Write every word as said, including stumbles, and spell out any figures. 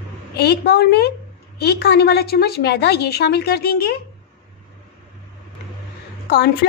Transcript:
एक बाउल में एक खाने वाला चम्मच मैदा ये शामिल कर देंगे। कॉर्नफ्लोर।